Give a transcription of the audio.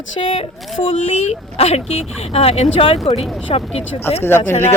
হচ্ছে ফুললি আর কি এনজয় করি সব কিছুতে। আজকে যে আপনি।